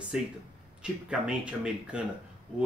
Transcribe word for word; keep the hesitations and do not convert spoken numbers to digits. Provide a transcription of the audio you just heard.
Receita tipicamente americana.